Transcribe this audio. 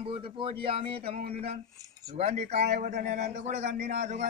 भूत पूजयामि तमोनुदं सुगंधिकाय वदने अनंत गुणगंधिना।